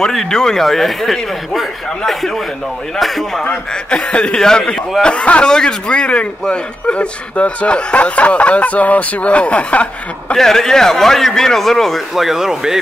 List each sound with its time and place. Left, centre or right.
0.0 s speech: centre
3.4 s speech: left
10.3 s a man's voice: centre
12.2 s speech: centre